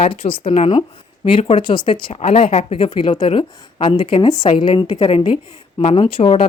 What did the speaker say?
చూస్తున్నాను. మీరు కూడా చూస్తే చాలా హ్యాపీగా ఫీల్ అవుతారు. అందుకనే సైలెంట్గా రండి. మనం చూడాలి.